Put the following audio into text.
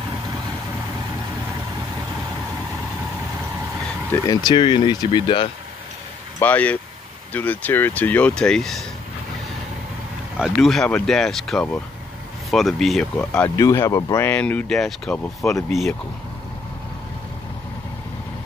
The interior needs to be done. Buy it, do the interior to your taste. I do have a dash cover for the vehicle. I do have a brand new dash cover for the vehicle.